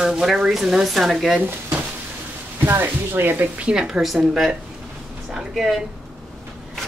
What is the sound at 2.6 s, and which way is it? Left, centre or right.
Speech, right.